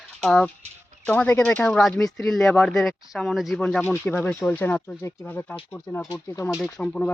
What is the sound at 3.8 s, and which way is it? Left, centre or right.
Speech, left.